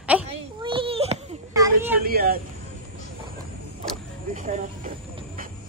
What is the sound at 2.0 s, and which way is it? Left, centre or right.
Speech, right.